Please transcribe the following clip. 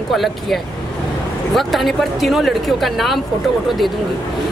को अलग किया है। वक्त आने पर तीनों लड़कियों का नाम, फोटो वोटो दे दूंगी।